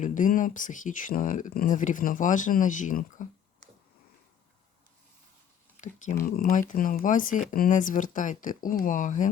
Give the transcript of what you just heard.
Людина психічно неврівноважена жінка. Таке майте на увазі, не звертайте уваги.